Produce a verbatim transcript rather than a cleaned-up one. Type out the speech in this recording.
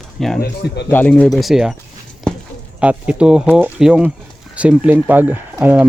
Yan, galing Nueva Ecija. At ito ho yung simpleng pag ano.